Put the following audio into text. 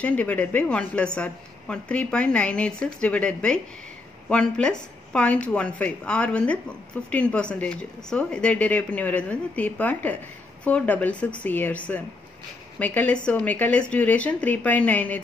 Divided by 1 plus R, 3.986 divided by 1 plus 0.15, R வந்து 15%. So இதை derive பண்ணி வர்றது வந்து 3.466 years. Macaulay's, so Macaulay's duration 3.98.